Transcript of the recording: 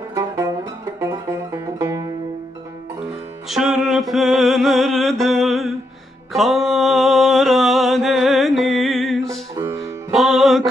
Çırpınırdı Karadeniz. Bak.